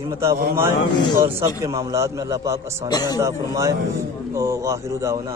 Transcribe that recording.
अता फरमाए और सबके मामलात में अल्लाह पाक आसानियाँ अता फरमाए। और आखिर दावाना।